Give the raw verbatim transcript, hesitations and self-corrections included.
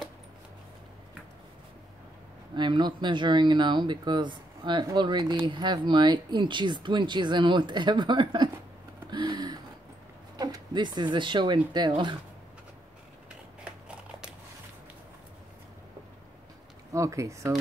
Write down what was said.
I'm not measuring now because I already have my inches, twinches and whatever. This is a show and tell. Okay, so.